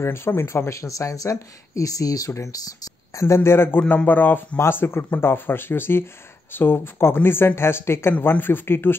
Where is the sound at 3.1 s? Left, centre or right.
Left.